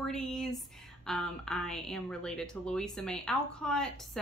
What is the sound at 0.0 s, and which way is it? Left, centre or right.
Speech, centre.